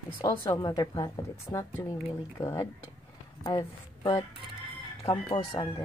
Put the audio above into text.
It's also a mother plant, but it's not doing really good. I've put compost on